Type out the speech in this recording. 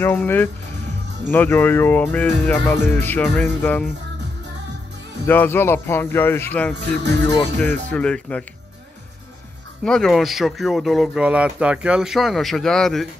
Nyomni. Nagyon jó a mély emelése, minden, de az alaphangja is rendkívül jó a készüléknek. Nagyon sok jó dologgal látták el, sajnos a gyári